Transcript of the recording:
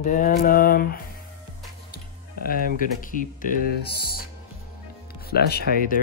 Then I'm gonna keep this flash hider.